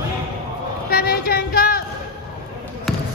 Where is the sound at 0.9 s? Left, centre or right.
Left.